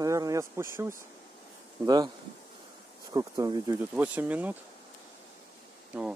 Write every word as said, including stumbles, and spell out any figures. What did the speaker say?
Наверное, я спущусь. Да? Сколько там видео идет? восемь минут. О.